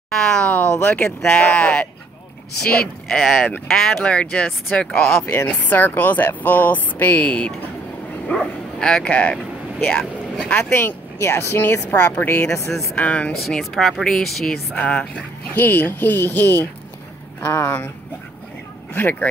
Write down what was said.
Wow, look at that. Adler just took off in circles at full speed. Okay, yeah. I think, yeah, she needs property. This is, she needs property. She's, he. What a great